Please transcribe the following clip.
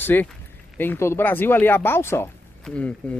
Você em todo o Brasil. Ali a balsa, ó, com